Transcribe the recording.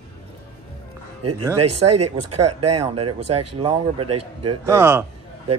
They say that it was cut down, that it was actually longer, but they.